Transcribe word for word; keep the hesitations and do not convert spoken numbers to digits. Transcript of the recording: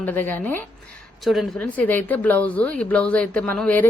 ఉండదు కానీ. చూడండి ఫ్రెండ్స్, ఇదైతే బ్లౌజు. ఈ బ్లౌజ్ అయితే మనం వేరే.